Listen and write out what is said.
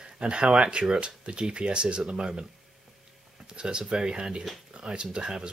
and how accurate the GPS is at the moment. So it's a very handy item to have as